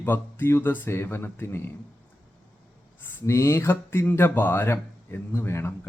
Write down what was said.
ഭക്തിയുത സേവനത്തിനെ സ്നേഹത്തിന്റെ ഭാരം എന്ന് വേണം.